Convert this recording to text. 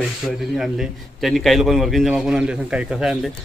त्यांनी आणले, त्यांनी काही लोकांनी वर्गणीच्या मागून आणले, काही कसं आणले.